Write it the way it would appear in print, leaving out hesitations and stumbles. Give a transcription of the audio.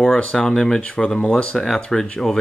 Aura sound image for the Melissa Etheridge.